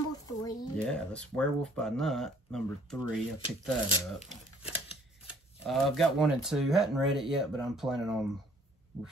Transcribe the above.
Number 3. Yeah, that's Werewolf by Night, number 3. I picked that up. I've got 1 and 2. Hadn't read it yet, but I'm planning on